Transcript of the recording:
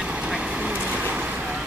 Typhoon.